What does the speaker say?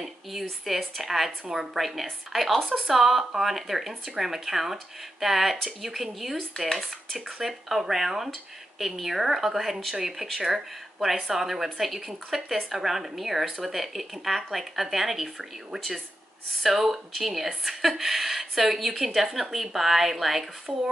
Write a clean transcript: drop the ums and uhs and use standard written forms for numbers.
Use this to add some more brightness. I also saw on their Instagram account that you can use this to clip around a mirror. I'll go ahead and show you a picture what I saw on their website. You can clip this around a mirror so that it can act like a vanity for you, which is so genius. So you can definitely buy like 4